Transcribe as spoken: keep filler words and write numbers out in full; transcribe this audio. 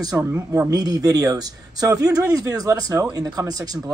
Some more meaty videos. So if you enjoy these videos, let us know in the comment section below.